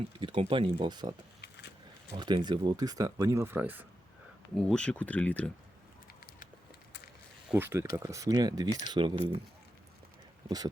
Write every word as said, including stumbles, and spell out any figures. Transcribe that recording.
Від компанії Балсад. Гортензія волотиста Ваніла Фрайс. У горщику три літри. Коштує така красуня двісті сорок гривень. Висота.